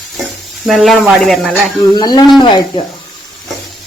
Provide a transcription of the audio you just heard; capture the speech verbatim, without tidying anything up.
നല്ലോണം വാടി വരണം അല്ലേ? ഉം, നല്ലോണം വഴറ്റുക.